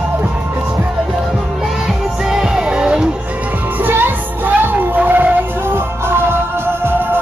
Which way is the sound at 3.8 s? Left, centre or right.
Right.